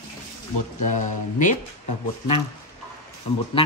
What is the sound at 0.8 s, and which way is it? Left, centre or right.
Speech, left.